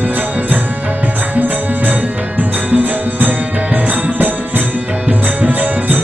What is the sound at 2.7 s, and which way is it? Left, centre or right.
Music, right.